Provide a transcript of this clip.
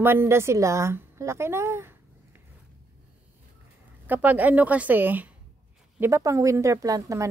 Gumanda sila. Laki na. Kapag ano kasi, di ba pang winter plant naman.